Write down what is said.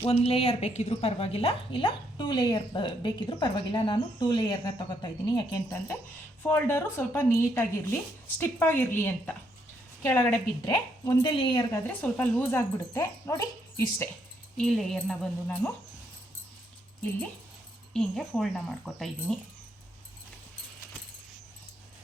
ಒಂದು ಲೇಯರ್ ಬೇಕಿದ್ರೂ ಪರವಾಗಿಲ್ಲ, ಇಲ್ಲ ಟೂ ಲೇಯರ್ ಬೇಕಿದ್ರೂ ಪರವಾಗಿಲ್ಲ. ನಾನು ಟೂ ಲೇಯರ್ನ ತಗೋತಾ ಇದ್ದೀನಿ. ಯಾಕೆ ಅಂತಂದರೆ ಫೋಲ್ಡರು ಸ್ವಲ್ಪ ನೀಟಾಗಿರಲಿ, ಸ್ಟಿಪ್ಪಾಗಿರಲಿ ಅಂತ. ಕೆಳಗಡೆ ಬಿದ್ದರೆ, ಒಂದೇ ಲೇಯರ್ಗಾದರೆ ಸ್ವಲ್ಪ ಲೂಸ್ ಆಗಿಬಿಡುತ್ತೆ. ನೋಡಿ, ಇಷ್ಟೇ. ಈ ಲೇಯರ್ನ ಬಂದು ನಾನು ಇಲ್ಲಿ ಹಿಂಗೆ ಫೋಲ್ಡ್ನ ಮಾಡ್ಕೋತಾ ಇದ್ದೀನಿ.